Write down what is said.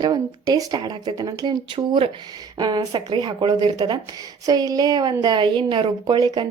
ಒಂದು taste add ಆಗ್ತೈತೆ ಅಂತಲೇ ಒಂದು ಚೂರು ಸಕ್ಕರೆ ಹಾಕೊಳ್ಳೋದು ಇರ್ತದೆ. ಸೊ ಇಲ್ಲೇ ಒಂದು ಏನು ರುಬ್ಕೊಳ್ಳಿಕ್ಕೆ.